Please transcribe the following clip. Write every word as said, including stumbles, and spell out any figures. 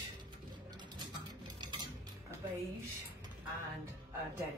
A beige and a denim.